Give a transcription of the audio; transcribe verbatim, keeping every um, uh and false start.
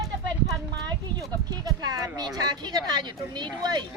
ก็จะเป็นพันไม้ที่อยู่กับขี้กระทา มีชาขี้กระทาอยู่ตรงนี้ด้วย